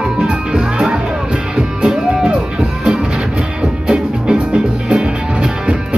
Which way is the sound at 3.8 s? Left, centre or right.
Centre.